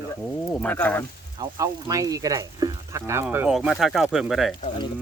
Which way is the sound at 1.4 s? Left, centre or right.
Centre.